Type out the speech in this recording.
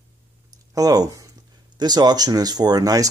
Hello. This auction is for a nice